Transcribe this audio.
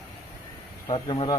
Start camera.